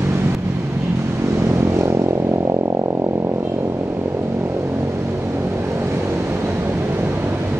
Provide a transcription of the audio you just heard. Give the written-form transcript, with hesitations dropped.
(no speech)